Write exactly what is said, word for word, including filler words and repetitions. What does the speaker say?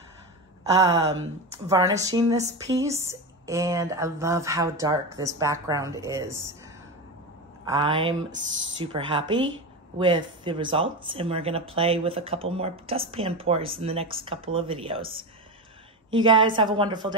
Um, varnishing this piece, and I love how dark this background is. I'm super happy with the results, and we're gonna play with a couple more dustpan pours in the next couple of videos. You guys have a wonderful day.